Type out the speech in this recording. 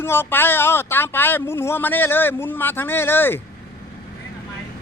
ออกไปเอาตามไปหมุนหัวมานี่เลยหมุนมาทางนี้เลย